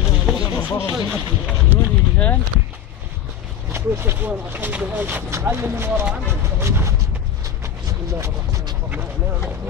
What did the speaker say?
ننهي مهان شوي اخوان عشان المهان علم من وراء. بسم الله الرحمن الرحيم.